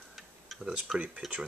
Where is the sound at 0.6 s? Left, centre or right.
Centre.